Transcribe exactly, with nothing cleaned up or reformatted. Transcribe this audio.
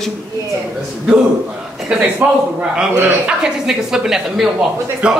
Yeah. Good. Because they supposed to ride. I catch this nigga slipping at the Milwaukee. Go.